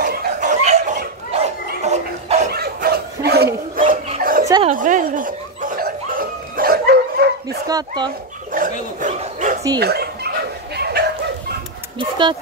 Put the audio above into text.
Ciao, bello. Biscotto? Sì. Biscotto.